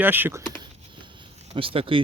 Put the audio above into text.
Ящик. Ось такий.